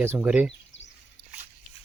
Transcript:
છું ઘરે.